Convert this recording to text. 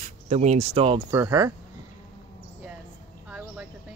that we installed for her. Yes, I would like to thank